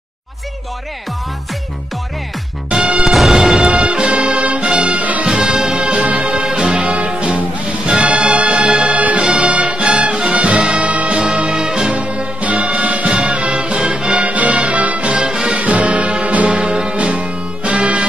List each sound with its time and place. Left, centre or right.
2.8 s music: centre
3.6 s music: right
4.0 s music: right
5.4 s music: centre
5.9 s music: right
9.5 s music: right
11.5 s music: right
11.9 s music: right
13.7 s music: right
14.2 s music: right
15.0 s music: right
15.6 s music: right
16.4 s music: right